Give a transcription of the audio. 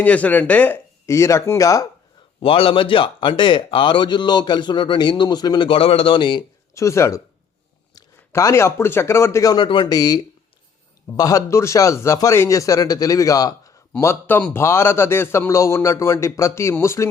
ఏం చేశాడంటే ఈ రకంగా వాళ్ళ మధ్య, అంటే ఆ రోజుల్లో కలిసి ఉన్నటువంటి హిందూ ముస్లింలు గొడవ పెడదామని చూశాడు. కానీ అప్పుడు చక్రవర్తిగా ఉన్నటువంటి బహదూర్ షా జఫర్ ఏం చేశారంటే తెలివిగా మొత్తం భారతదేశంలో ఉన్నటువంటి ప్రతి ముస్లిం